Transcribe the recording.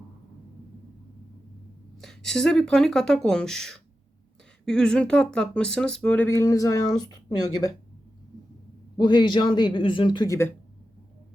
Size bir panik atak olmuş. Bir üzüntü atlatmışsınız. Böyle bir eliniz ayağınız tutmuyor gibi. Bu heyecan değil, bir üzüntü gibi.